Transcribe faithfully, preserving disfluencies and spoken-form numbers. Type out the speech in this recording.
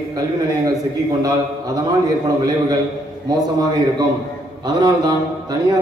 கல்வி நிலையங்கள் சிக்கிக்கொண்டால் அதனால் ஏற்படும் விளைவுகள் மோசமாக இருக்கும். அதனால்தான் தனியார்.